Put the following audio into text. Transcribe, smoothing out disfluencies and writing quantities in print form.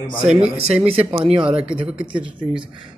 Semi से पानी आ रहा है कि देखो कितनी।